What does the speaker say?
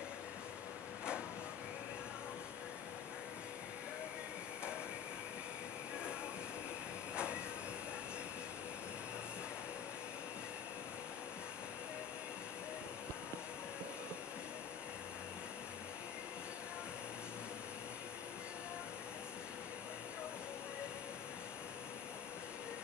(no speech)